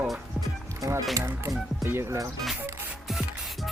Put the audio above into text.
เพราะว่าตรงนั้นพ่นไปเยอะแล้วนะครับ